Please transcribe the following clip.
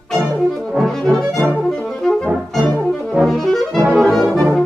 (no speech)